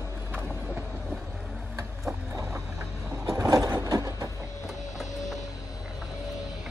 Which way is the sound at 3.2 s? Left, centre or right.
Right.